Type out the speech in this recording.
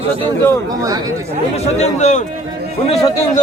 1903 জন, 1903 জন, 1903 জন।